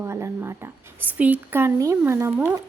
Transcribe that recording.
అన్నమాట. స్వీట్ కార్న్ని మనము.